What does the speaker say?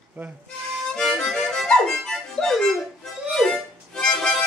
Go ahead.